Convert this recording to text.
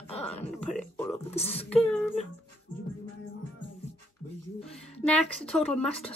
And put it all over the skin. Next, a total must